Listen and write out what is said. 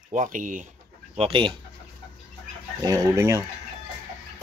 Waki. Waki. Ayan yung ulo niya.